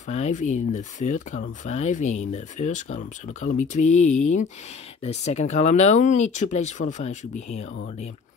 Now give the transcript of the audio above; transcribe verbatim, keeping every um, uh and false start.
Five in the third column, five in the first column. So the column between the second column, the only two places for the five should be here or there.